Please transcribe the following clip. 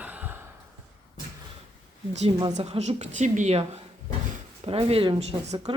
Дима, захожу к тебе. Проверим сейчас, закрыто.